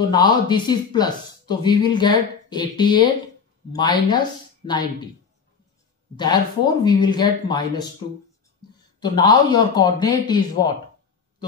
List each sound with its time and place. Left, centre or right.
0.1 s speech: centre
6.1 s speech: centre
9.0 s speech: centre